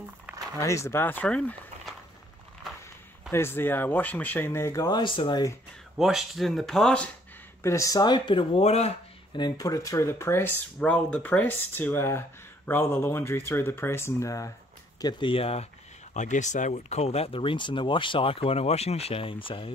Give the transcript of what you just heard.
Here's the bathroom. There's the washing machine there, guys. So they washed it in the pot, bit of soap, bit of water, and then put it through the press, rolled the press to roll the laundry through the press and get the, I guess they would call that the rinse and the wash cycle on a washing machine. So.